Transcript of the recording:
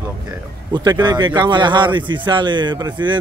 Bloqueo. ¿Usted cree que Kamala Harris, si sale presidente?